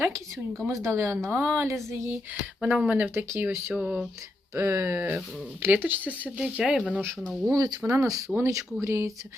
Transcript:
Так, кіцюнька, ми здали аналізи їй. Вона в мене в такій ось клеточці сидить, я її виношу на вулицю, вона на сонечку гріється.